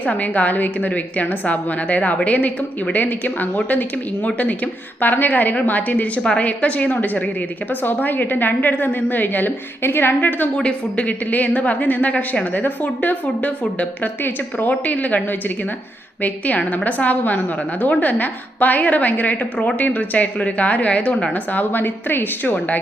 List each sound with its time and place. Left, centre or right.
0.0 s a woman's voice: left
10.6 s a woman's voice: centre